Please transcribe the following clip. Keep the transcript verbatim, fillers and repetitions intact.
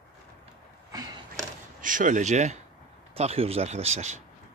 Şöylece takıyoruz arkadaşlar.